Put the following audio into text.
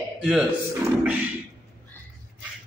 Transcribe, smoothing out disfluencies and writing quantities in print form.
Yes.